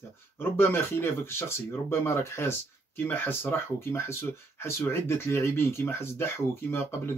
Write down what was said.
ربما خلافك الشخصي، ربما راك حاس كيما حس رحو، كيما حسوا عده لاعبين، كيما حس دحو، كيما قبل.